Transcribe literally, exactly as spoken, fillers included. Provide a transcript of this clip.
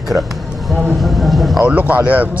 فكرة أقول لكم عليها.